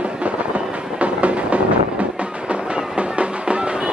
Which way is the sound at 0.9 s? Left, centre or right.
Right.